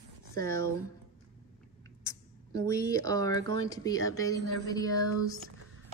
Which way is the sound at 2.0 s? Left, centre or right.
Centre.